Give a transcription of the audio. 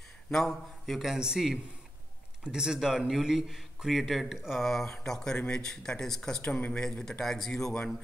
Now you can see this is the newly created Docker image, that is custom image with the tag 01.